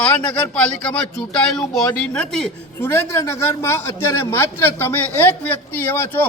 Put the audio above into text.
મહાનગરપાલિકામાં ચૂંટાયેલું બોડી નથી. સુરેન્દ્રનગરમાં અત્યારે માત્ર તમે એક વ્યક્તિ એવા છો.